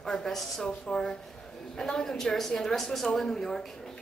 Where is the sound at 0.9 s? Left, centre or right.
Left.